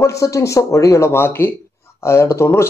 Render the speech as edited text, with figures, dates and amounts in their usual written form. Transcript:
Settings ഒഴികെയുള്ള ബാക്കി ഏതാണ്ട് 90.